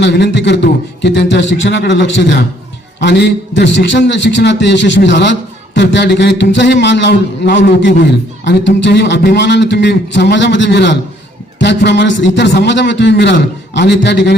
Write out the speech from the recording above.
विनंती करतो की त्यांच्या शिक्षणाकडे लक्ष द्या आणि जर शिक्षणात ते यशस्वी झालात तर त्या ठिकाणी तुमचंही मान नाव लौकिक होईल आणि तुमच्याही अभिमानाने तुम्ही समाजामध्ये मिराल, त्याचप्रमाणे इतर समाजामध्ये तुम्ही मिराल आणि त्या ठिकाणी.